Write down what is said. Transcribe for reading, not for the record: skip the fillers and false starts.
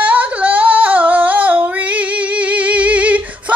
glory.